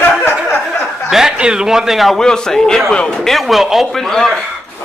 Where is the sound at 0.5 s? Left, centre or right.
Left.